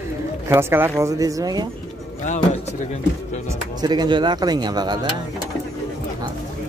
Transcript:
Kraskalar toza deysizmi aka? Ha, va chirigan joylari bor. Chirigan joylari qilingan faqat, ha?